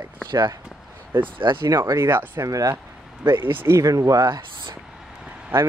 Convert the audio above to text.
It's actually not really that similar, but it's even worse. I